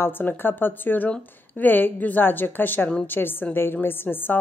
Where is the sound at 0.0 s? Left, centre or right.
Left.